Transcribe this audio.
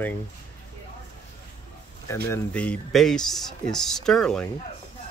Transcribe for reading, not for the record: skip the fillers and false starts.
And then the base is sterling.